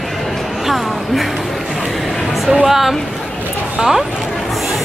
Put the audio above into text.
Fan. Så, ja.